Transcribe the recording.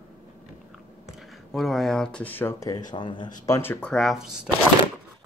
What do I have to showcase on this? Bunch of craft stuff.